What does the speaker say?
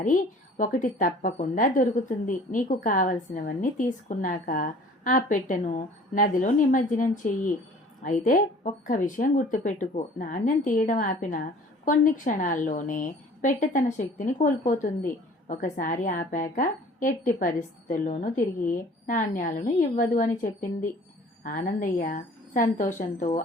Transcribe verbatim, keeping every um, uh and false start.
ఒకటి తప్పకుండా దొరుకుతుంది. నీకు కావలసినవన్నీ తీసుకున్నాక ఆ పెట్టెను నదిలో నిమజ్జనం చెయ్యి. అయితే ఒక్క విషయం గుర్తుపెట్టుకో, నాణ్యం తీయడం ఆపిన కొన్ని క్షణాల్లోనే పెట్టె తన శక్తిని కోల్పోతుంది. ఒకసారి ఆపాక ఎట్టి పరిస్థితుల్లోనూ తిరిగి నాణ్యాలను ఇవ్వదు అని చెప్పింది. ఆనందయ్య సంతోషంతో.